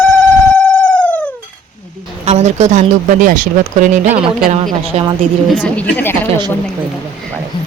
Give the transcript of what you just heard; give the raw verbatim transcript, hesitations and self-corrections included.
আমাদেরকেও ধান দুব্বা দিয়ে আশীর্বাদ করে নিল। আমাকে আর আমার পাশে আমার দিদি রয়েছে, তাকে আশীর্বাদ করে নিল।